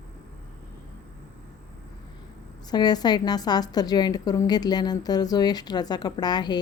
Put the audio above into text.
सगळ्या साईडनं असा अस्तर जॉईंट करून घेतल्यानंतर जो एक्स्ट्राचा कपडा आहे.